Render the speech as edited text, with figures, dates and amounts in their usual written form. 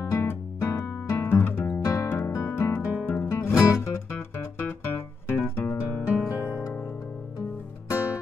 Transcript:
(no speech)